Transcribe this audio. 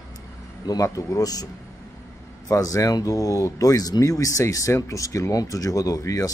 no Mato Grosso, fazendo 2.600 quilômetros de rodovia.